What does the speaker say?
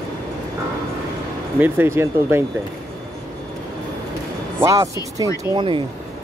1620. Wow, 1620.